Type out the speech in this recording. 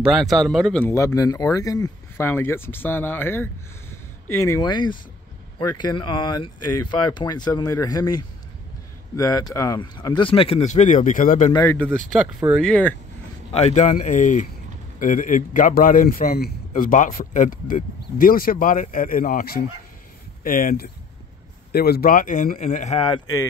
Bryant's Automotive in Lebanon, Oregon. Finally get some sun out here. Anyways, working on a 5.7 liter Hemi that I'm just making this video because I've been married to this truck for a year. I done a, it got brought in from, it was bought for, at the dealership bought it at an auction, and it was brought in and it had a